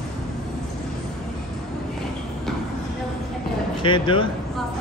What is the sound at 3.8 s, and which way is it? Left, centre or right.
Speech, centre.